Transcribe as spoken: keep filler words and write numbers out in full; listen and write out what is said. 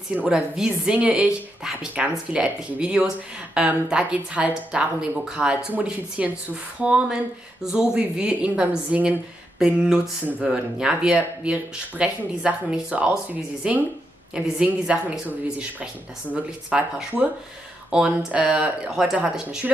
Oder wie singe ich? Da habe ich ganz viele etliche Videos. Ähm, da geht's halt darum, den Vokal zu modifizieren, zu formen, so wie wir ihn beim Singen benutzen würden. Ja, wir, wir sprechen die Sachen nicht so aus, wie wir sie singen. Ja, wir singen die Sachen nicht so, wie wir sie sprechen. Das sind wirklich zwei Paar Schuhe. Und äh, heute hatte ich eine Schülerin.